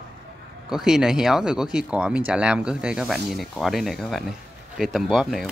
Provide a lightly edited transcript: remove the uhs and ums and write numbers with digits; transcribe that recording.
Có khi là héo rồi, có khi cỏ mình chả làm cơ. Đây các bạn nhìn này, cỏ đây này các bạn này. Cây tầm bóp này.